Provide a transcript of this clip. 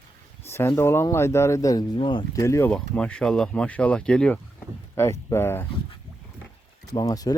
Sen de olanla idare ederiz biz ama geliyor bak, maşallah maşallah geliyor. Evet be. Bana söyle.